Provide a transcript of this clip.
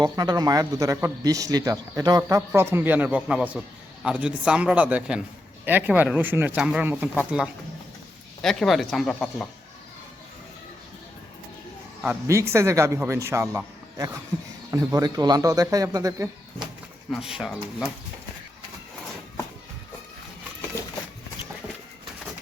বকনাটার মায়ের দুধের record 20 litre. এটাও একটা প্রথম বিয়ানের বকনা বাছুর। আর যদি চামড়াটা দেখেন, একেবারে রসুনের চামড়ার মতন পাতলা, একেবারে চামড়া পাতলা। আর বিগ সাইজের গাবি হবে ইনশাআল্লাহ। এখন অনেক বড় একটু ওলানটাও দেখাই আপনাদেরকে। মাশাআল্লাহ।